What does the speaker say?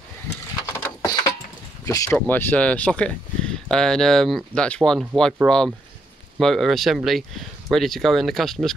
Just drop my socket, and that's one wiper arm motor assembly ready to go in the customer's